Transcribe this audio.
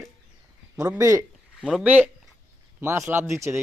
মুরব্বি মুরব্বি, মাছ লাভ দিচ্ছে।